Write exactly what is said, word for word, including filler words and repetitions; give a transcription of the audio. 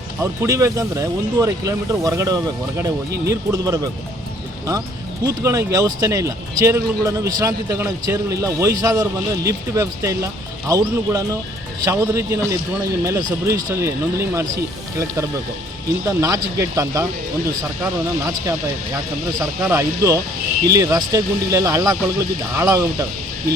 ಅವ್ರು ಕುಡಿಬೇಕಂದ್ರೆ ಒಂದೂವರೆ ಕಿಲೋಮೀಟ್ರ್ ಹೊರಗಡೆ ಹೋಗ್ಬೇಕು. ಹೊರಗಡೆ ಹೋಗಿ ನೀರು ಕುಡಿದು ಬರಬೇಕು. ಹಾಂ, ಕೂತ್ಕೊಳಕ್ಕೆ ವ್ಯವಸ್ಥೆನೇ ಇಲ್ಲ. ಚೇರ್ಗಳು ವಿಶ್ರಾಂತಿ ತಗೊಳಕ್ಕೆ ಚೇರ್ಗಳಿಲ್ಲ. ವಯಸ್ಸಾದವ್ರು ಬಂದರೆ ಲಿಫ್ಟ್ ವ್ಯವಸ್ಥೆ ಇಲ್ಲ. ಅವ್ರನ್ನೂ ಕೂಡ ಶವದ ರೀತಿಯಲ್ಲಿ ಎತ್ಕೊಂಡೋಗಿ ಮೇಲೆ ಸಬ್ ರಿಜಿಸ್ಟ್ರಲ್ಲಿ ನೋಂದಣಿ ಮಾಡಿಸಿ ಕೆಳಗೆ ತರಬೇಕು. ಇಂಥ ನಾಚಿಕೆಟ್ಟಂತ ಒಂದು ಸರ್ಕಾರವನ್ನು ನಾಚಿಕೆ ಆಗ್ತಾ ಇದೆ. ಯಾಕಂದರೆ ಸರ್ಕಾರ ಇದ್ದು ಇಲ್ಲಿ ರಸ್ತೆ ಗುಂಡಿಗಳೆಲ್ಲ ಹಳ್ಳ ಕೊಳ್ಳಗಳು ಬಿದ್ದು ಹಾಳಾಗೋಗ್ಬಿಟ್ಟವೆ. ಇಲ್ಲಿ.